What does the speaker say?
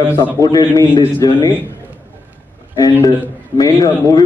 Supported me in this journey. And మెయిన్గా movie.